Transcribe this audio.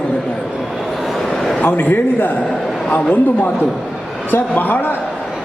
ಮಾಡಬೇಕಾಯಿತು. ಅವನು ಹೇಳಿದ ಆ ಒಂದು ಮಾತು ಸರ್ ಬಹಳ.